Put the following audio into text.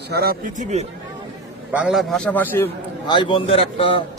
সারা পৃথিবীর বাংলা ভাষাভাষী ভাই বোনদের একটা